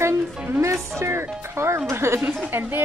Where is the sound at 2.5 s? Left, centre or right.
Right.